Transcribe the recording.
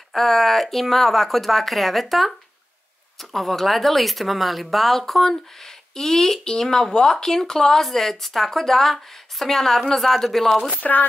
Ima ovako dva kreveta, ovo ogledalo, isto ima mali balkon i ima walk-in closet, tako da sam ja naravno zadobila ovu stranu.